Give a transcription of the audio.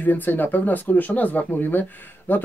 Więcej na pewno, skoro już o nazwach mówimy, no to